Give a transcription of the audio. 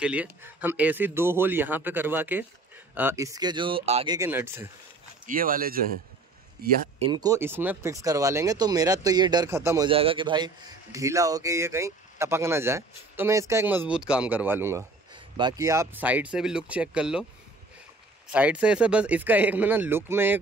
के लिए हम ऐसी दो होल यहाँ पे करवा के इसके जो आगे के नट्स हैं, ये वाले जो हैं, यह इनको इसमें फिक्स करवा लेंगे। तो मेरा तो ये डर ख़त्म हो जाएगा कि भाई ढीला होके ये कहीं टपक ना जाए, तो मैं इसका एक मजबूत काम करवा लूँगा। बाकी आप साइड से भी लुक चेक कर लो, साइड से ऐसे बस इसका एक मैं ना लुक में एक।